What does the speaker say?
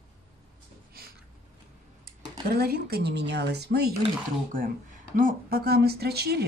Горловинка не менялась, мы ее не трогаем. Но пока мы строчили,